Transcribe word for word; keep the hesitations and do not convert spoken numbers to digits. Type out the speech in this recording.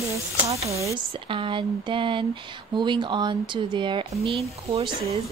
Their starters and then moving on to their main courses.